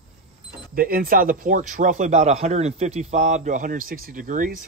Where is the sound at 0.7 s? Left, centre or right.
Right.